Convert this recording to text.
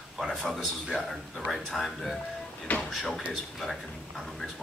But I felt this was the right time to showcase that I'm a mixed